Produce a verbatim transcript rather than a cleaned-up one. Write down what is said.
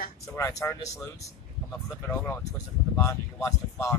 So when I turn this loose, I'm gonna flip it over, I'm gonna twist it from the bottom. You can watch the flower.